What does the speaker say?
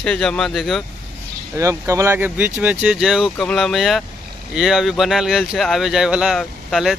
छै जमा। देखियौ, अभी हम कमला के बीच में छी। जय हो कमला मैया। ये अभी बनायल गेल छै आबे जाय वाला ताले।